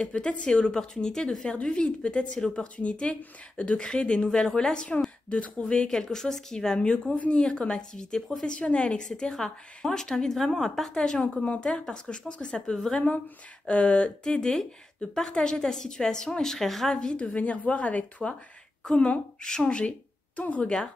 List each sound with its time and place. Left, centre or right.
0.0 s a woman's voice: left
5.3 s a woman's voice: left
5.8 s a woman's voice: centre
8.5 s a woman's voice: left; by 10.9 s centre
10.9 s a woman's voice: left
12.7 s a woman's voice: centre
13.7 s a woman's voice: left; by 16.9 s centre
16.9 s a woman's voice: left
19.6 s speech: left
20.6 s a woman's voice: left